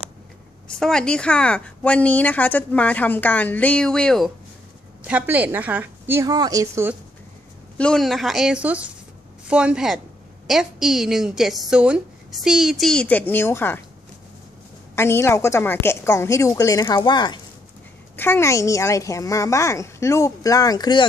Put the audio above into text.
สวัสดีค่ะ วันนี้นะคะจะมาทำการรีวิว แท็บเล็ตนะคะ ยี่ห้อ ASUS รุ่นนะคะ ASUS Fonepad FE 170 CG 7 นิ้วค่ะ อันนี้เราก็จะมาแกะกล่องให้ดูกันเลยนะคะว่า ข้างในมีอะไรแถมมาบ้าง รูปร่างเครื่อง